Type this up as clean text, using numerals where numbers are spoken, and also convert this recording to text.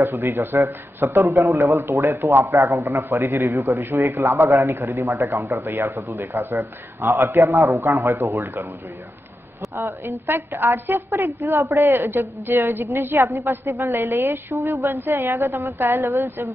સુધી જશે. 17 રૂપિયાનું લેવલ તોડે તો આપણે આ કાઉન્ટરને ફરીથી રિવ્યુ કરીશું. એક લાંબા ગાળાની ખરીદી માટે કાઉન્ટર તૈયાર થતું દેખાશે. અત્યારના રોકાણ હોય તો હોલ્ડ કરવું જોઈએ. In fact RCF પર એક વ્યૂ આપણે જિગ્નેશજી, આપની પાસેથી પણ લઈ લઈએ. શું વ્યૂ બનશે અહીંયા આગળ? તમે કયા લેવલ્સ?